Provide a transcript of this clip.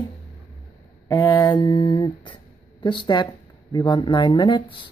And this step, we want 9 minutes.